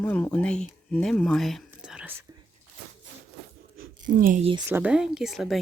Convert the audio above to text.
По-моєму, у неї немає зараз. Ні, є слабенький, слабенький.